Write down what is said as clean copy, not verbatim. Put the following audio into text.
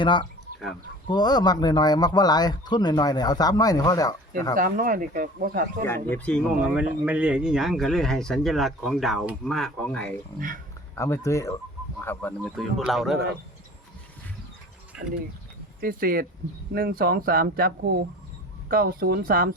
เนาะ ครับ กูเออมักหน่อยๆมักบ่หลายทุนหน่อยๆเนี่ยเอาสามน้อยนี่พอแล้ว เห็น นะครับ สามน้อยนี่ก็บ่ขาดทุน ย่าน FC งงว่ามันเรียกอีหยังก็เลยให้สัญลักษณ์ของดาวมาของไง เอาไม่ตุ้ยนะครับวันนี้ไม่ตุ้ยผู้เราเด้อนะครับ อันนี้พิเศษ1 2 3จับคู่903